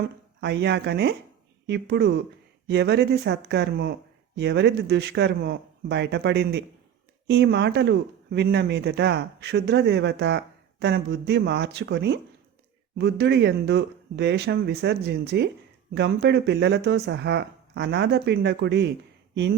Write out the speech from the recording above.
అయ్యాకనే ఇప్పుడు ఎవరిది సత్కర్మో ఎవరిది దుష్కర్మో బయటపడింది. ఈ మాటలు విన్న మీదట క్షుద్రదేవత తన బుద్ధి మార్చుకొని బుద్ధుడి యందు ద్వేషం విసర్జించి గంపెడు పిల్లలతో సహా అనాథపిండకుడి.